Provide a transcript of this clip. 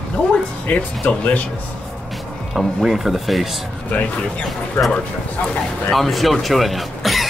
No, it's delicious. I'm waiting for the face. Thank you. Grab our checks. Okay. I'm still chewing it.